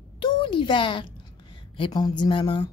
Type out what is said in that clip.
Tout l'hiver, répondit maman.